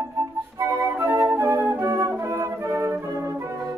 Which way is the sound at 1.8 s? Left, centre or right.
Right.